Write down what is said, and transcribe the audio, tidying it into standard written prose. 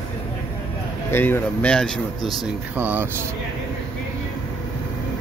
Can't even imagine what this thing costs.